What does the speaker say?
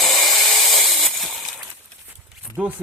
Досить.